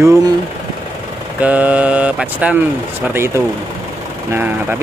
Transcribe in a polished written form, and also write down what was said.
Zoom ke Pacitan seperti itu. Nah, tapi